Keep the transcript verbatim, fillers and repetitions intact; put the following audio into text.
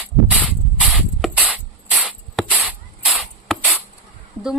దుమ్ము.